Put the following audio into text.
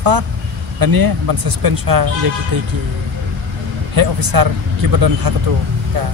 Lane ban suspend shuwa ïa kitei ki heh officer kiba don ha kato ka.